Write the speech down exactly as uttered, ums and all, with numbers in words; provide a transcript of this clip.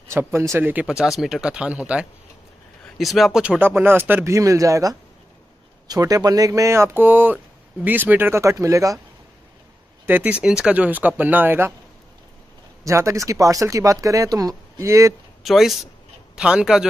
छप्पन से लेके पचास मीटर का थान होता है। इसमें आपको छोटा पन्ना अस्तर भी मिल जाएगा। छोटे पन्ने में आपको बीस मीटर का कट मिलेगा, तैंतीस इंच का जो है उसका पन्ना आएगा। जहाँ तक इसकी पार्सल की बात करें तो ये चौबीस थान का जो।